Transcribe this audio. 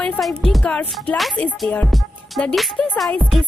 5D curved glass is there. The display size is